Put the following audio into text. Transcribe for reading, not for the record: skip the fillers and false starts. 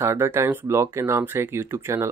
Sharda times blog के नाम से एक यूट्यूब चैनल।